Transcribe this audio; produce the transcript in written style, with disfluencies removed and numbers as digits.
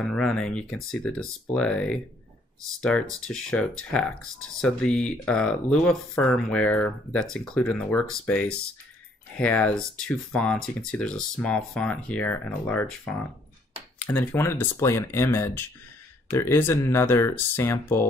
Running, you can see the display starts to show text. So the Lua firmware that's included in the workspace has two fonts. You can see there's a small font here and a large font. And then if you wanted to display an image, there is another sample.